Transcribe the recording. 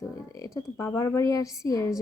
তো এটা তো বাবার বাড়ি আসছি, এর।